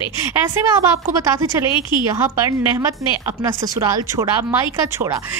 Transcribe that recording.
ऐसे में अब आपको बताते चले कि यहाँ पर नेहमत ने अपना ससुराल छोड़ा, मायका छोड़ा।